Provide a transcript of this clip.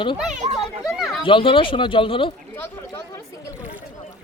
জল ধরো সোনা, জল ধরো। জল ধরো, জল ধরো, সিঙ্গেল করে দিচ্ছি বাবা।